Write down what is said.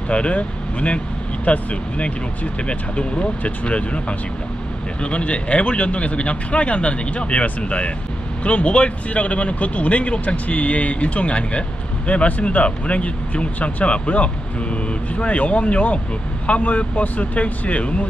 데이터를 운행 ETAS 운행 기록 시스템에 자동으로 제출해주는 방식입니다. 예. 그러면 이제 앱을 연동해서 그냥 편하게 한다는 얘기죠? 예, 맞습니다. 예. 그럼 모바일 TC라 그러면 그것도 운행 기록 장치의 일종이 아닌가요? 네, 맞습니다. 운행 기록 장치가 맞고요. 그 기존의 영업용 그 화물, 버스, 택시의 의무